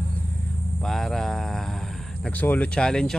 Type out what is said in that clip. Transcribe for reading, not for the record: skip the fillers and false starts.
Para nag-solo challenge.